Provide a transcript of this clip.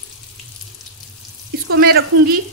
इसको मैं रखूंगी।